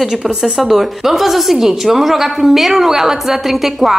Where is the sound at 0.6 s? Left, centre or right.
Centre.